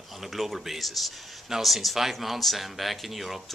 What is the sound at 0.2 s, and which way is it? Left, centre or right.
Speech, centre.